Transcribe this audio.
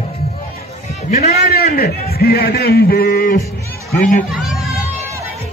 Mi nanani on de. Skiya dem bos.